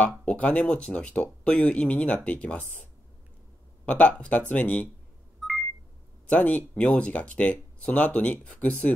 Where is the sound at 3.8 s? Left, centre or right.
Left.